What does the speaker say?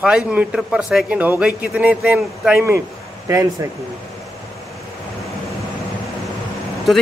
5 metre पर second हो गई कितने टाइम में, 10 सेकंड। तो।